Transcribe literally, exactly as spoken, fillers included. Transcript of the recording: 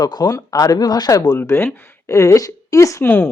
তখন আরবি ভাষায় বলবেন এস ইসমু।